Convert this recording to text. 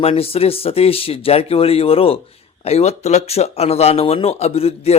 ಮಾನ್ಯ ಶ್ರೀ ಸತೀಶ್ ಜಾರಕಿಹೊಳಿ ಇವರು 50 ಲಕ್ಷ ಅನುದಾನವನ್ನು ಅಭಿವೃದ್ಧಿಯ.